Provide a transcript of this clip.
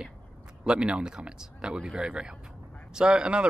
Let me know in the comments. That would be very, very helpful. So another